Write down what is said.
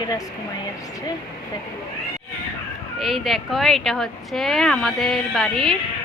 রাজকুমারী আসছে, দেখো। এই দেখো, এটা হচ্ছে আমাদের বাড়ির।